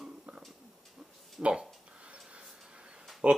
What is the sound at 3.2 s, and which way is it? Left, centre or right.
Speech, right.